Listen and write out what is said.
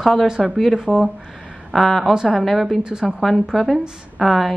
Colors are beautiful. Also, I have never been to San Juan province.